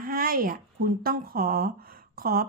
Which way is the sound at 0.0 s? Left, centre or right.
Right.